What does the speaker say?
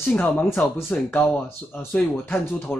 幸好芒草不是很高啊，所以我探出头。